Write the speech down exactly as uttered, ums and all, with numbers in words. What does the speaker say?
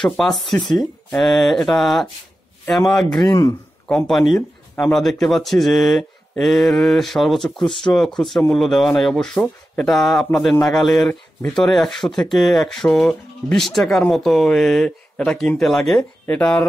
একশো পাঁচ সিসি, এটা এমা গ্রিন কোম্পানির। আমরা দেখতে পাচ্ছি যে এর সর্বোচ্চ খুচরো খুচরো মূল্য দেওয়া নাই অবশ্য। এটা আপনাদের নাগালের ভিতরে একশো থেকে একশো বিশ টাকার মতো এটা কিনতে লাগে। এটার।